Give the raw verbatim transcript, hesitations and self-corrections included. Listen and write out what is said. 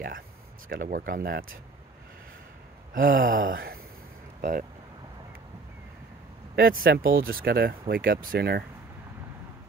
Yeah, just gotta work on that. Uh, but it's simple, just gotta wake up sooner.